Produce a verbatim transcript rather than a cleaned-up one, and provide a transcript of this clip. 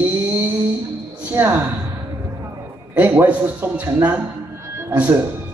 下。哎，我也是送成啊，但是。